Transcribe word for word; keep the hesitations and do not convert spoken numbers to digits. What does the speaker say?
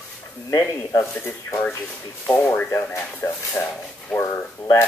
Many of the discharges before Don't Ask, Don't Tell were less.